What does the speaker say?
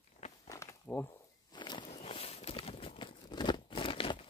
Oh.